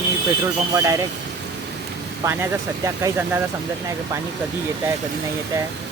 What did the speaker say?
Petrol पंपवर direct. पाण्याचा सध्या काहीच अंदाजा समजत नाही की पाणी कधी येत आहे, कधी नाही येत आहे.